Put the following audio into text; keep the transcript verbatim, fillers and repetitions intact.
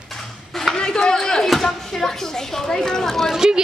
And they go like this. He jumped shit up to his shoulder. They go like Did you get